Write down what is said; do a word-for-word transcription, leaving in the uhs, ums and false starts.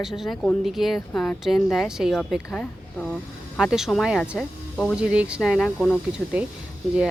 স্টেশনে কোন দিকে ট্রেন দেয় সেই অপেক্ষায়। তো হাতে সময় আছে, প্রভুজি রিস্ক নেয় না কোনো কিছুতেই যে।